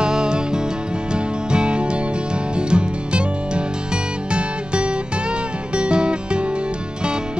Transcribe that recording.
(no speech)